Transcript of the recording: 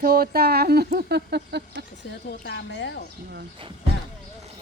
ทรตาม เสือโทรตามแล้ว จ้า